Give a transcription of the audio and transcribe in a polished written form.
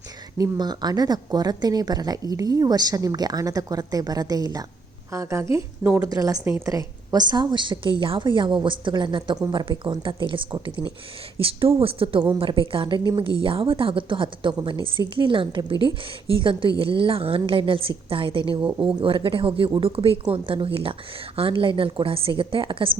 ನಿಮ್ಮ ಹಣದ ಕೊರತೆನೇ ಬರಲ್ಲ. ಇಡೀ ವರ್ಷ ನಿಮಗೆ ಹಣದ ಕೊರತೆ ಬರೋದೇ ಇಲ್ಲ. ಹಾಗಾಗಿ ನೋಡಿದ್ರಲ್ಲ ಸ್ನೇಹಿತರೆ, ಹೊಸ ವರ್ಷಕ್ಕೆ ಯಾವ ಯಾವ ವಸ್ತುಗಳನ್ನು ತೊಗೊಂಬರ್ಬೇಕು ಅಂತ ತಿಳಿಸ್ಕೊಟ್ಟಿದ್ದೀನಿ. ಇಷ್ಟೋ ವಸ್ತು ತೊಗೊಂಬರ್ಬೇಕಾ ಅಂದರೆ ನಿಮಗೆ ಯಾವುದಾಗುತ್ತೋ ಅದು ತೊಗೊಂಬನ್ನಿ. ಸಿಗಲಿಲ್ಲ ಅಂದರೆ ಬಿಡಿ. ಈಗಂತೂ ಎಲ್ಲ ಆನ್ಲೈನಲ್ಲಿ ಸಿಗ್ತಾ ಇದೆ. ನೀವು ಹೋಗಿ ಹೊರಗಡೆ ಹೋಗಿ ಹುಡುಕಬೇಕು ಅಂತಲೂ ಇಲ್ಲ, ಆನ್ಲೈನಲ್ಲಿ ಕೂಡ ಸಿಗುತ್ತೆ. ಅಕಸ್ಮಾತ್.